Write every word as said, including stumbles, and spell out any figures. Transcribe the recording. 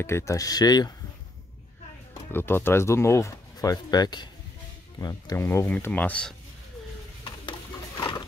Aqui tá cheio. Eu tô atrás do novo five pack. Tem um novo muito massa.